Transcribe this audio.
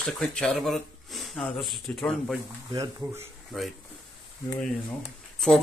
Just a quick chat about it. This is the turnpike bedpost. Right. Really, you know. 4.